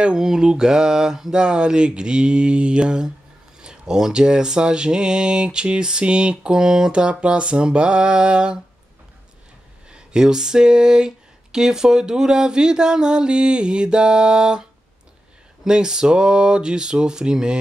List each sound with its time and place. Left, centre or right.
0.0 s speech: centre
9.8 s speech: right